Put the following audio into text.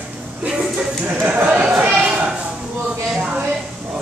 What did you say? We'll get to it.